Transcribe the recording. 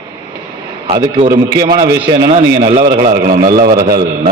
அதுக்கு ஒரு முக்கியமான விஷயம் என்னன்னா, நீங்கள் நல்லவர்களாக இருக்கணும். நல்லவர்கள்.